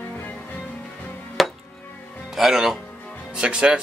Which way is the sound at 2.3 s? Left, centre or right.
Centre.